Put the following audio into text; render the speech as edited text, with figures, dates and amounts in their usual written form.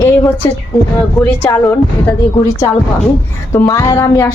এই হচ্ছে গুড়ি চালন, এটা দিয়ে গুড়ি চালবো আমি। তো মায়ের আমি।